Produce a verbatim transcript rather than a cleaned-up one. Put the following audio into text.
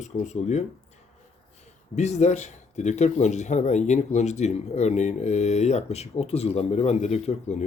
Konusu oluyor. Bizler dedektör kullanıcısı, hani ben yeni kullanıcı değilim. Örneğin e, yaklaşık otuz yıldan beri ben dedektör kullanıyorum.